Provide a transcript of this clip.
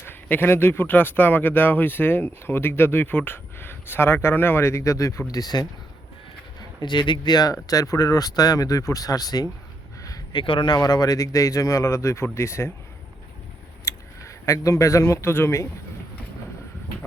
এখানে 2 ফুট রাস্তা আমাকে দেওয়া হয়েছে, ওদিক দিয়ে 2 ফুট ছাড়ার কারণে আমার এদিক দিয়ে 2 ফুট দিছে। এই যে এদিক দিয়া 4 ফুটের রাস্তায় আমি 2 ফুট ছাড়ছি, এই কারণে আমার আবার এদিক দিয়ে এই জমিওয়ালারা 2 ফুট দিছে। একদম ভেজালমুক্ত জমি।